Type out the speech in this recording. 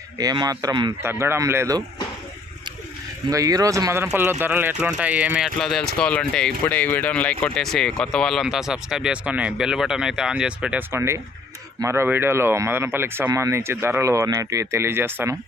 ఏమాత్రం తగ్గడం లేదు. ఇంకా ఈరోజు మదనపల్లిలో ధరలు ఎట్లుంటాయి, ఏమి ఎట్లా తెలుసుకోవాలంటే ఇప్పుడే ఈ వీడియోని లైక్ కొట్టేసి కొత్త వాళ్ళంతా సబ్స్క్రైబ్ చేసుకొని బెల్ బటన్ అయితే ఆన్ చేసి పెట్టేసుకోండి. మరో వీడియోలో మదనపల్లికి సంబంధించి ధరలు అనేటివి తెలియజేస్తాను.